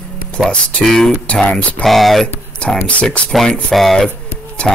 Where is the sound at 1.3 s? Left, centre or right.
Left.